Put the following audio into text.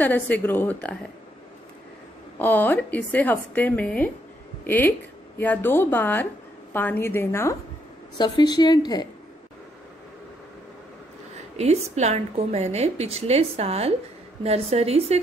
तरह से ग्रो होता है और इसे हफ्ते में एक या दो बार पानी देना सफिशिएंट है। इस प्लांट को मैंने पिछले साल नर्सरी से।